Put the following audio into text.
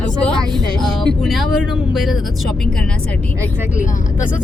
असं काही नाही. पुण्यावरनं मुंबईला जातात शॉपिंग करण्यासाठी. एक्झॅक्टली. तसंच.